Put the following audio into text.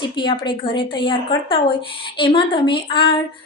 Recipe આપણે ઘરે તૈયાર કરતા હોય એમાં તમે આ.